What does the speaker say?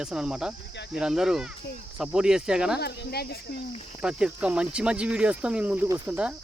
చేస్తాను అనమాట. మీరందరూ సపోర్ట్ చేస్తే కనుక ప్రతి ఒక్క మంచి మంచి వీడియోస్తో మీ ముందుకు వస్తుంటా.